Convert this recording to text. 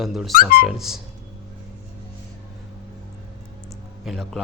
తుడుస్తాం friends. ఇలా.